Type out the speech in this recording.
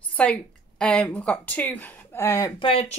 So we've got two bird